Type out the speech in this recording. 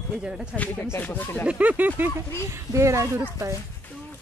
ଏ ଜାଗାଟା ଛାଡ଼ି ଦେଇକି ଆମେ ସେଠି ବସିଥିଲେ। देर आए दुरुस्त आए।